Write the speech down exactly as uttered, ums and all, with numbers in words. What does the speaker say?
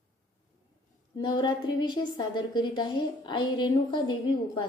नवरात्री विशेष सादर करीत आहे आई रेणुका देवी उपासना.